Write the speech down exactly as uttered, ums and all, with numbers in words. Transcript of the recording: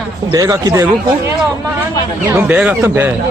매 같기도 하고 꼭? 이건 매 같다, 매.